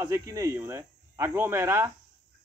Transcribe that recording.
Fazer que nem eu, né? Aglomerar.